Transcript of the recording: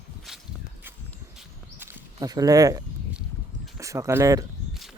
আসলে সকালের।